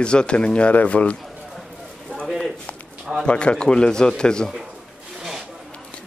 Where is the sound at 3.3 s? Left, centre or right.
Left.